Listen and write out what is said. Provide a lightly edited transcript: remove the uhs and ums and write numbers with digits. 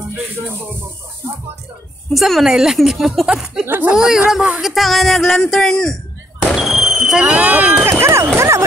Unsa man na ilang gibuhat? Uy, wala makakita nga nag-lantern. Sani? Kana ba?